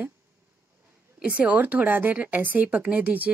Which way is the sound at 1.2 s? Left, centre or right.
Centre.